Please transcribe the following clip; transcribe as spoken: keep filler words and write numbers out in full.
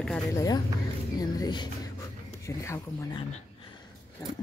कार्यालय। यहाँनिर खालको मनामा।